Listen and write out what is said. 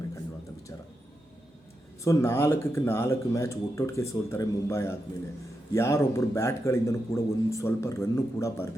ಬೇಕಾಗಿರುವಂಥ ವಿಚಾರ. So 4ಕ್ಕೆ 4 match ಒಟ್ಟೊಟ್ಟಿಗೆ ಸೋಲ್ತಾರೆ ಮುಂಬೈ ಆದಮೇಲೆ. ಯಾರೊಬ್ಬರು ಬ್ಯಾಟ್ಗಳಿಂದನೂ ಕೂಡ ಒಂದು ಸ್ವಲ್ಪ ರನ್ನು ಕೂಡ ಬರದೇ.